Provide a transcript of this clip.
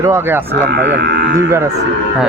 এরও আগে আসলাম ভাই, দুইবার আসছি। হ্যাঁ।